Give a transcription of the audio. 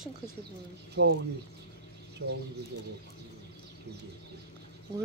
훨씬 크지 뭘. 저기도 저거 큰 거, 저기 있고.